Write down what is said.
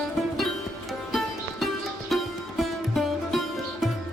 (no speech)